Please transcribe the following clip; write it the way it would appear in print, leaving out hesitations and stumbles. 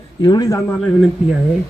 एवढीच आम्हाला विनंती आहे.